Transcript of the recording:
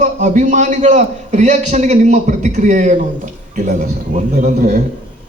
ಅಭಿಮಾನಿಗಳ ರಿಯಾಕ್ಷನ್ಗೆ ನಿಮ್ಮ ಪ್ರತಿಕ್ರಿಯೆ ಏನು ಅಂತ? ಇಲ್ಲ ಇಲ್ಲ ಸರ್, ಒಂದೇನಂದರೆ.